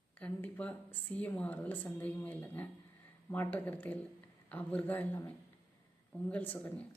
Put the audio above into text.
கண்டிப்பாக சிஎம் ஆகிறதுல சந்தேகமே இல்லைங்க, மாற்ற கருத்தே இல்லை. அவர் தான் எல்லாமே. உங்கள் சுகன்யா.